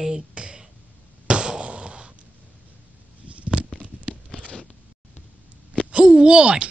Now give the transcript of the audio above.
Who won?